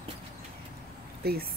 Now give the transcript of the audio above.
Peace.